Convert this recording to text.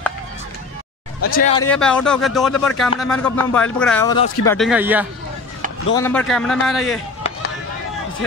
अच्छे आ रही है, मैं आउट हो गया। 2 नंबर कैमरामैन को अपना मोबाइल पकड़ाया हुआ था, उसकी बैटिंग आई है। 2 नंबर कैमरामैन है ये।